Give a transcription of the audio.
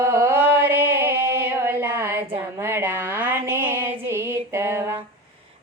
રે ઓલા જમડાને જીતવા.